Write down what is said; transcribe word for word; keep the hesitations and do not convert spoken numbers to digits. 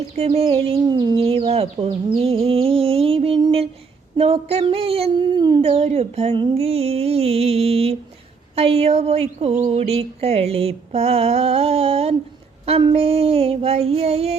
മേലിങ്ങിവ പൊങ്ങി വിണ്ണിൽ നോക്കമ്മേ എന്തൊരു ഭംഗി. അയ്യോ പോയി കൂടിക്കളിപ്പാൻ അമ്മേ വയ്യയെ.